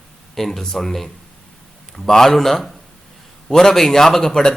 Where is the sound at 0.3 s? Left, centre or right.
Centre.